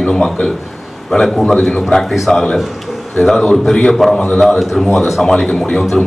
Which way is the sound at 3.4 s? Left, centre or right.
Centre.